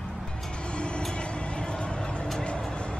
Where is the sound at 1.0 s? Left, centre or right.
Centre.